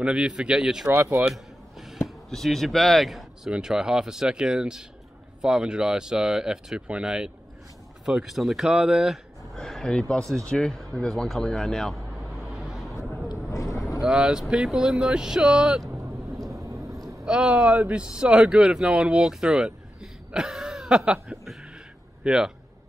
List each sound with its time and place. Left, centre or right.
0.0 s speech: centre
1.2 s a sound: centre
2.2 s speech: centre
9.6 s speech: centre
11.0 s vehicle: centre
13.5 s vehicle: left
14.0 s speech: centre
16.0 s vehicle: right
17.2 s a man's voice: centre